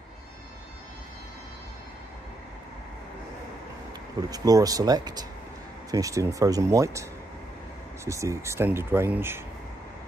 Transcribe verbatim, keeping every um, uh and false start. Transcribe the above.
Ford Explorer Select, finished in frozen white. This is the extended range.